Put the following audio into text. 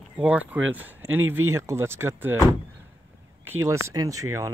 Work with any vehicle that's got the keyless entry on.